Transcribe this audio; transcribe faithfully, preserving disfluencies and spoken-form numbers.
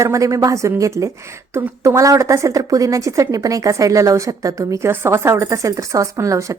मध्ये मी भाजून घेतले. तुम तुम्हाला आवडत असेल तर पुदिनाची चटणी पण एका साईडला लावू शकता तुम्ही, किंवा सॉस आवडत असेल तर सॉस पण लावू शकता.